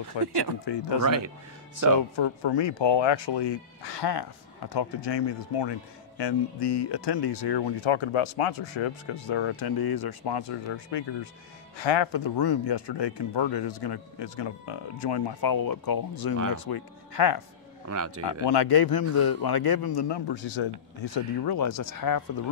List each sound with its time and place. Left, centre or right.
0.2 s speech: left
1.0 s speech: right
2.1 s speech: left
17.8 s speech: right
18.2 s speech: left
21.5 s speech: left